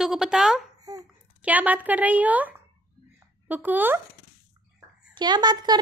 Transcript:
को बताओ क्या बात कर रही हो कुकू, क्या बात कर।